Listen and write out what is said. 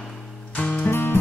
(no speech)